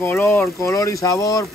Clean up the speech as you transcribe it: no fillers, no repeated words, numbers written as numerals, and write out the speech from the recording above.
Color, color y sabor.